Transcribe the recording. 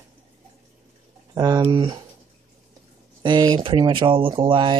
They pretty much all look alike.